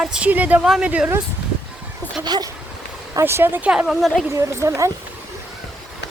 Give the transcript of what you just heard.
Artışıyla devam ediyoruz. Bu sefer aşağıdaki hayvanlara gidiyoruz hemen.